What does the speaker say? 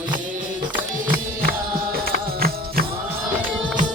యేసయ్యా.